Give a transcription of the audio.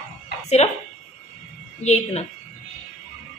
सिर्फ ये इतना।